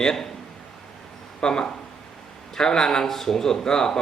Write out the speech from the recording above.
ตร ประมาณ ใช้เวลานานสูงสุดก็